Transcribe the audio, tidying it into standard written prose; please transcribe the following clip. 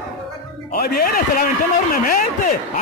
Ahí viene, se la aventó enormemente.